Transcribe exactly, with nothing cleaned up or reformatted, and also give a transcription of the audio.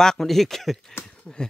ปากมันอีก.